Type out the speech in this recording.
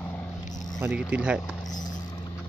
Mari kita lihat.